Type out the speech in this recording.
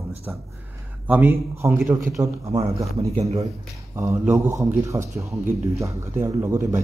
অনুষ্ঠান। আমি সংগীতৰ ক্ষেত্ৰত আমাৰ আকাশবাণী কেন্দ্ৰই লঘু সংগীত, শাস্ত্ৰীয় সংগীত দুয়োটা শাখাতে আৰু লগতে।